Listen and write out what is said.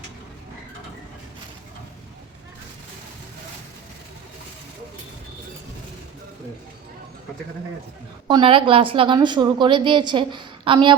ওনারা গ্লাস লাগানো শুরু করে দিয়েছে। আমি।